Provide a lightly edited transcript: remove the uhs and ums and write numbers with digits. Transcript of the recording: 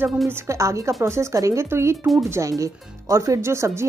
जब हम इसके आगे का प्रोसेस करेंगे तो ये टूट जाएंगे और फिर जो सब्जी